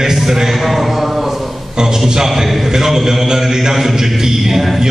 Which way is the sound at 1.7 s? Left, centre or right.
Right.